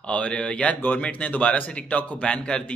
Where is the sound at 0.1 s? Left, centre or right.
Left.